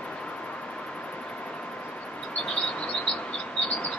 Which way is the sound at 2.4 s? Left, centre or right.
Centre.